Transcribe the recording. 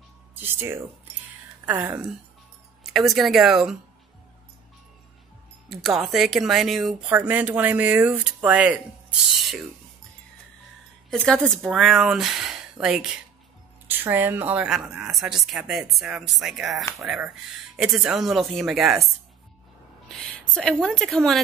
Just do. I was gonna go gothic in my new apartment when I moved, but shoot. It's got this brown, like, trim all I don't know, so I just kept it. So I'm just like, whatever. It's its own little theme, I guess. So I wanted to come on.